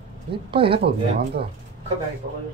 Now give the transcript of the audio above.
이빠이 해도 예. 뭐한다. 커피 한개 뽑아줘.